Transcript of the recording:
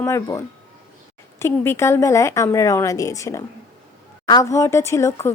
আমার বোন। ঠিক বিকালবেলায় আমরা রওনা দিয়েছিলাম। আবহাওয়াটা ছিল খুব।